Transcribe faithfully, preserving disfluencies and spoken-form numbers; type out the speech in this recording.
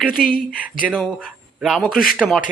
কৃতি যেন রামকৃষ্ণ মঠের।